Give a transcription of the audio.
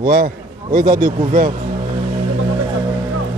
Ouais, oyo eza découverte.